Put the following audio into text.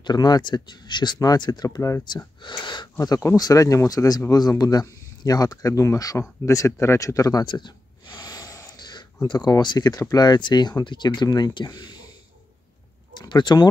14, 16 трапляються. Отако, ну, в середньому це десь приблизно буде ягодка, я думаю, що 10-14. Отакого, скільки трапляється і отакі дрібненькі. При цьому.